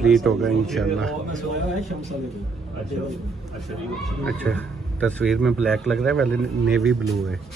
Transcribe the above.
Complete होगा इंशाल्लाह। अच्छा, तस्वीर में ब्लैक लग रहा है, पहले नेवी ब्लू है।